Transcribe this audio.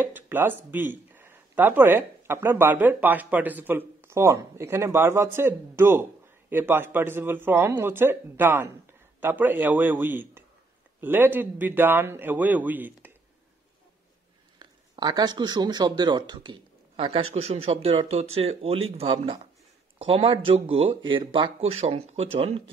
Plus be. তারপরে আপনার ভার্বের past participle form, এখানে ভার্ব আছে ডো, এর past participle form হচ্ছে ডান। তারপরে away with, let it be done away with. আকাশ কুসুম শব্দের অর্থ কি? আকাশ কুসুম শব্দের অর্থ হচ্ছে অলীক ভাবনা। ক্ষমার যোগ্য এর বাক্য সংকোচন কি?